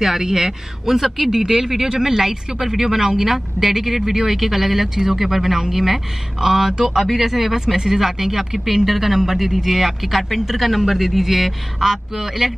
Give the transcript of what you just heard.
आ रही है, उन सब की डिटेल वीडियो जब मैं लाइट्स के ऊपर वीडियो बनाऊंगी ना, डेडिकेटेड वीडियो एक एक अलग अलग चीज़ों के ऊपर बनाऊंगी मैं। तो अभी जैसे मेरे पास मैसेजेस आते हैं कि आपके पेंटर का नंबर दे दीजिए, आपके कारपेंटर का नंबर दे दीजिए, आप